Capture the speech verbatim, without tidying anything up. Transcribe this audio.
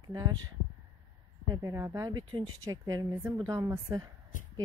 Beraber bütün çiçeklerimizin budanması.